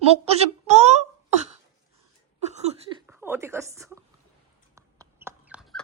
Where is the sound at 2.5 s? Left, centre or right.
Centre.